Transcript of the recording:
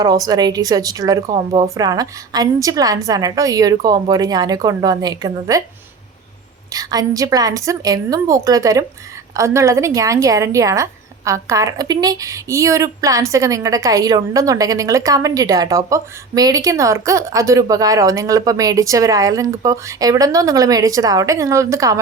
Rose varieties വെച്ചിട്ടുള്ളൊരു combo ഓഫറാണ്. 5 plants ആണ് കേട്ടോ ഈ ഒരു കോംബോയിൽ ഞാൻ കൊണ്ടുവന്നേക്കുന്നത്. 5 പ്ലാന്റ്സും എന്നും പൂക്കൾ തരും എന്നുള്ളതിന് ഞാൻ ഗ്യാരണ്ടിയാണ്. കാരണം പിന്നെ ഈ ഒരു പ്ലാന്റ്സൊക്കെ നിങ്ങളുടെ കയ്യിലുണ്ടെന്നുണ്ടെങ്കിൽ നിങ്ങൾ കമൻറ്റ് ഇടുക കേട്ടോ. അപ്പോൾ മേടിക്കുന്നവർക്ക് അതൊരു ഉപകാരമാവും. നിങ്ങളിപ്പോൾ മേടിച്ചവരായാലും നിങ്ങൾക്കിപ്പോൾ എവിടെ നിന്നോ നിങ്ങൾ മേടിച്ചതാവട്ടെ, നിങ്ങളൊന്ന് കമൻറ്റ്.